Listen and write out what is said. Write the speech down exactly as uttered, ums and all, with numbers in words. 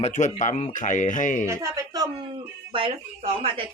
มาช่วยปั๊มไข่ให้ แต่ถ้าไปต้มใบละสองบาทแต่